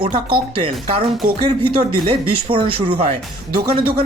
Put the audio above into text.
ওটা ককটেল, কারণ কোকের ভিতর দিলে বিস্ফোরণ শুরু হয়। দোকানে দোকানে।